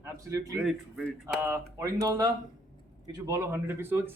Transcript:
Absolutely. Very true, very true. অরিন্দল দা, কিছু বলো, 100 episodes.